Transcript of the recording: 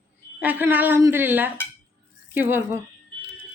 এখন আলহামদুলিল্লাহ, কি বলবো।